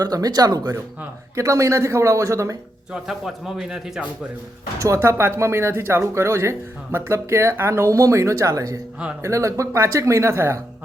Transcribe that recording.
તમે ચાલુ કર્યો? હા. કેટલા મહિનાથી ખવડાવો છો તમે? ચોથા પાંચમા મહિનાથી ચાલુ કર્યો મેં. ચોથા પાંચમા મહિનાથી ચાલુ કર્યો છે. હા. મતલબ કે આ નવમો મહિનો ચાલે છે. હા. એટલે લગભગ પાંચેક મહિના થયા.